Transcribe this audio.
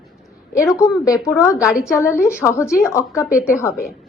এরকম বেপরোয়া গাড়ি চালালে সহজেই অক্কা পেতে হবে।